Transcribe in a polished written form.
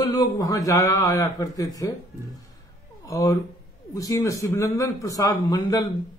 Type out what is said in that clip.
लोग वहां जाया आया करते थे और उसी में शिवनंदन प्रसाद मंडल